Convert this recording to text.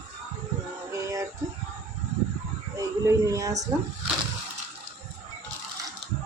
এই আর কি, এইগুলোই নিয়ে আসলাম।